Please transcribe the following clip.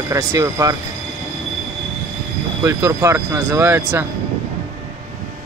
Красивый парк. Культурпарк называется.